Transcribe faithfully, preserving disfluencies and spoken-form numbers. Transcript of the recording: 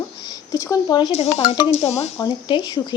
কিছুক্ষণ পরে এসে দেখো পানিটা কিন্তু আমার অনেকটাই শুকিয়ে।